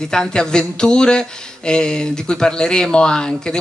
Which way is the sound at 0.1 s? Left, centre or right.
Centre.